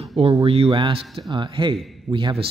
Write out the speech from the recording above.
Or were you asked, hey, we have a